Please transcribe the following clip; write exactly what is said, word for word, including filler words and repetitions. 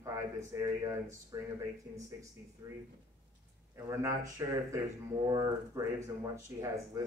Occupied this area in the spring of eighteen sixty-three. And we're not sure if there's more graves than what she has listed.